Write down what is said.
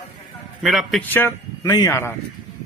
मेरा पिक्चर नहीं आ रहा।